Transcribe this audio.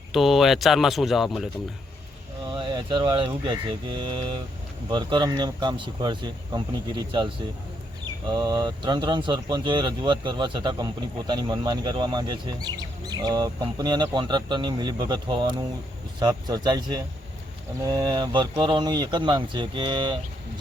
તો એચઆરમાં શું જવાબ મળ્યો તમને? એચઆરવાળા એવું કહે છે કે વર્કર અમને કામ શીખવાડશે, કંપની કઈ રીતે ચાલશે. ત્રણ ત્રણ સરપંચોએ રજૂઆત કરવા છતાં કંપની પોતાની મનમાની કરવા માંગે છે. કંપની અને કોન્ટ્રાક્ટરની મિલીભગત હોવાનું સાફ ચર્ચાય છે અને વર્કરોની એક જ માંગ છે કે.